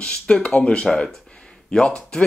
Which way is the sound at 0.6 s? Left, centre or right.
Left.